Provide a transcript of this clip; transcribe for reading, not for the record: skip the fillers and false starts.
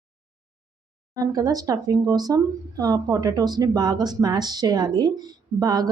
కదా, స్టఫింగ్ కోసం పొటాటోస్ని బాగా స్మాష్ చేయాలి. బాగా.